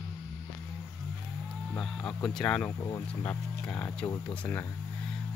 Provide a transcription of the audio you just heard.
បាទអរគុណច្រើនបងប្អូនសម្រាប់ការចូលទស្សនា។